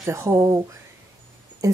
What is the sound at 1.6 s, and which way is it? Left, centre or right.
Speech, right.